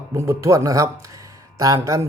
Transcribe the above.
หลวงปู่ทวดนะครับ ต่างกัน